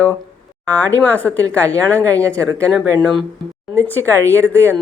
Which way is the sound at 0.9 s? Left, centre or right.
Centre.